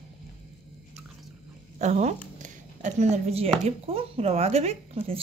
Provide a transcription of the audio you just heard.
اهو. أتمنى الفيديو يعجبكم، ولو عجبك ما تنسيش.